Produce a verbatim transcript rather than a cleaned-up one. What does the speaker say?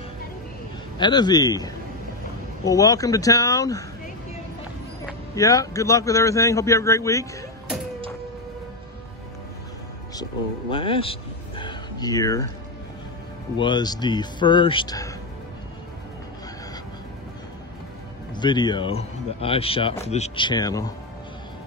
Edivie. Well, welcome to town. Thank you. Yeah, good luck with everything. Hope you have a great week. So last year was the first video that I shot for this channel.